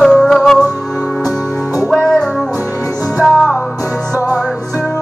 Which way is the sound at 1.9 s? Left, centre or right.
Centre.